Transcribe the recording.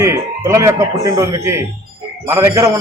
పిల్లల యొక్క పుట్టినరోజులకి మన దగ్గర ఉన్న.